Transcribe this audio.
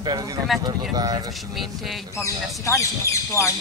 Non permettono di raggiungere facilmente il polo universitario, soprattutto.